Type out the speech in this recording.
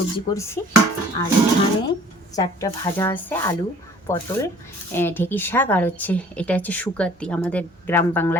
সবজি করছি। আর এখানে চারটা ভাজা আছে, আলু, পটল, ঢেঁকি শাক, আর হচ্ছে এটা হচ্ছে শুকাতি, আমাদের গ্রাম বাংলা।